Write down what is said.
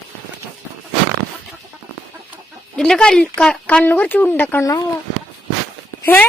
ഇതിന്റെ കണ്ണ് കുറച്ച് ഉണ്ടക്കണ്ണാണല്ലോ.